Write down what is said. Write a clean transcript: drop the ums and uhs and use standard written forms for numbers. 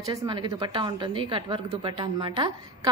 వచ్చేసి మనకి దుపట్టా ఉంటుంది, కట్ వర్క్ దుపట్టా అనమాట.